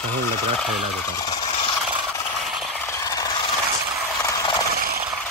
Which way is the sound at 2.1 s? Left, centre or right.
Centre.